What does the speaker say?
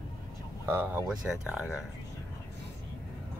Đó, không có xe chạy rồi.